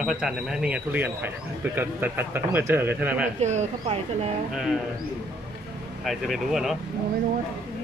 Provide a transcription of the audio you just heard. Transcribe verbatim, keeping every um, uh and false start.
พระจันทร์เนี่ยแม่นี่ไงทุเรียนไข่แต่แต่แต่แต่แต่เพิ่งมาเจอกันใช่ไหมแม่ เจอเข้าไปซะแล้ว เออใครจะไปรู้อะเนาะ เราไม่รู้ว่า